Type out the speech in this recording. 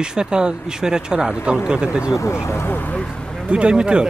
Ismerte a családot, ahol történt a gyilkosság? Tudja, hogy mi történt?